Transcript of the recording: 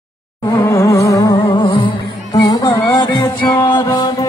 তোমার চরণে।